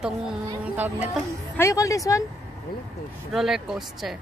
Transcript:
Itong tawag nito. How you call this one? Roller coaster. Roller coaster.